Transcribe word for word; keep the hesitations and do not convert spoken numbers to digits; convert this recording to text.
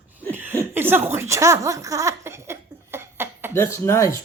Isang kutsara kanin. That's nice.